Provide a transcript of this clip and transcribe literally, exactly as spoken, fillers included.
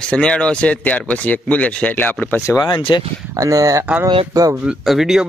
સનેડો છે, ત્યાર પછી એક બુલેટ છે, એટલે આપણી પાસે વાહન છે. અને આનો એક વિડીયો.